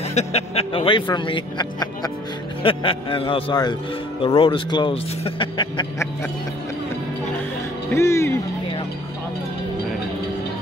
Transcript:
Away from me. No, sorry. The road is closed.